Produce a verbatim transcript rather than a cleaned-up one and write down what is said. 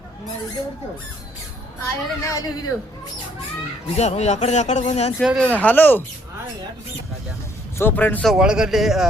ಇದಾನು ಯಾಕಡೆ ಯಾಕಡೆ ಬಂದೆ ಅಂತ ಹೇಳಿ. Hello. So friends, ಒಳಗಡೆ.